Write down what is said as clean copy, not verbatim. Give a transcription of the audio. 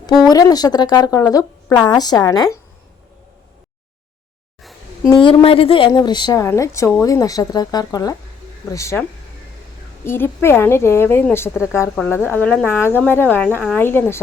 പൂര നക്ഷത്രക്കാർക്കുള്ളത് പ്ലാശാണ്. നീർമരുത് എന്ന വൃക്ഷമാണ് ചോതി നക്ഷത്രക്കാർക്കുള്ള വൃക്ഷം. ഇരിപ്പയാണ് രേവതി നക്ഷത്രക്കാർക്കുള്ളത്. അതുപോലെ നാഗമരമാണ് ആയില്യ.